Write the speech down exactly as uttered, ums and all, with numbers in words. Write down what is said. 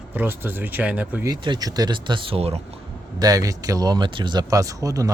Просто звичайне повітря чотириста сорок. дев'ять кілометрів запас ходу. На.